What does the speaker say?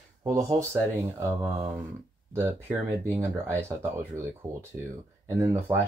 Well, the whole setting of the pyramid being under ice, I thought was really cool too. And then the flash.